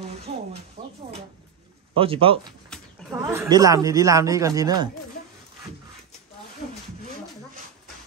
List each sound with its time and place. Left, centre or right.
0.3 s music: centre
0.8 s a sound: right
2.0 s speech: centre